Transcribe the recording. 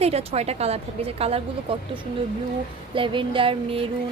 এটা 6টা কালার থাকবে। যে কালারগুলো কত সুন্দর, blue, lavender, maroon.